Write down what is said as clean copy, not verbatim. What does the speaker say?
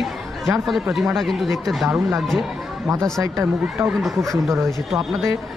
যার ফলে প্রতিমাটা কিন্তু দেখতে দারুণ লাগছে। মাথার সাইডটার মুকুটটাও কিন্তু খুব সুন্দর হয়েছে। তো আপনাদের